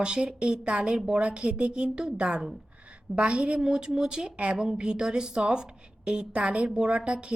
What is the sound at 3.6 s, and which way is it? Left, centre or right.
A woman's voice, centre.